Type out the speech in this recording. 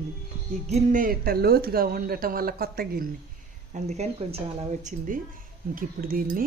ఈ గిన్నె ఇట్ట లోతుగా ఉండటం వల్ల కొత్త గిన్నె, అందుకని కొంచెం అలా వచ్చింది. ఇంక ఇప్పుడు దీన్ని.